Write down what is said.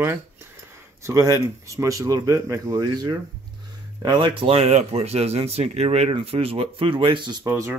So go ahead and smush it a little bit, make it a little easier. And I like to line it up where it says in-sink aerator and food waste disposer.